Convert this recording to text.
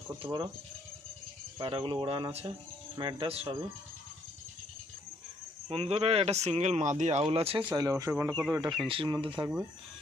করতে পারো। পায়রাগুলো ওড়ান আছে, ম্যাড্রাস সবই। বন্ধুরা, এটা সিঙ্গেল মাদি আউল আছে, চাইলে অবশ্যই কন্ট্যাক্ট করতে পারো। এটা ফেন্সির মধ্যে থাকবে।